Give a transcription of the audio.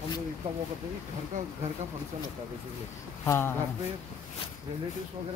हम लोग इतना वो करते हैं, घर का फंक्शन होता है बेसिकली। हाँ। घर पे रिलेटिव्स वगैरह।